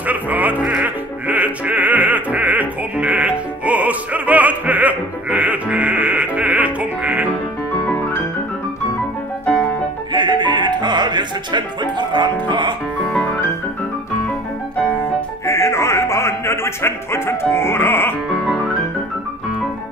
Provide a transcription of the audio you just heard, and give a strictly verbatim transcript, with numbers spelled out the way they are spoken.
Osservate, leggete con me, osservate, leggete con me. In Italia seicentoquaranta, in Albania duecentotrentuna.